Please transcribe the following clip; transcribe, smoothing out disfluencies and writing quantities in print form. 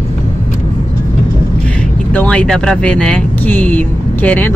Então aí dá pra ver, né, que querendo